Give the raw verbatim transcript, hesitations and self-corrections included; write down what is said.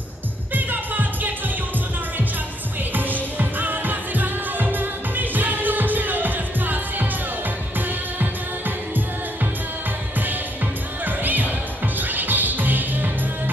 Big up all ghetto youth on Orange and Switch. All massive and crew, Mission Lucilo just passing through. For real.